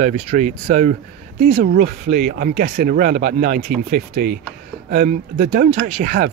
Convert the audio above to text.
Street. So these are roughly, I'm guessing, around about 1950. They don't actually have